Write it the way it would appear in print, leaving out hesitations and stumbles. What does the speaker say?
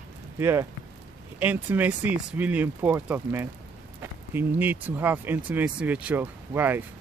Yeah, intimacy is really important, man. You need to have intimacy with your wife.